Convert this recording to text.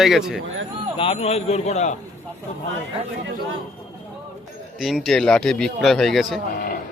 হয়ে গেছে। দারুণ হয় গোর করা। তিনটে লাটে বিক্রয় হয়ে গেছে।